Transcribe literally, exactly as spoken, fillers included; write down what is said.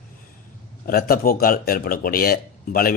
இரத்தப்போக்கால் ஏற்படக்கூடிய பலவீன.